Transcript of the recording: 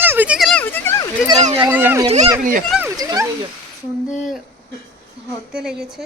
ভিজে গেলাম, ভিজে গেলাম, ভিজে গেলাম। সন্ধে হতে লেগেছে।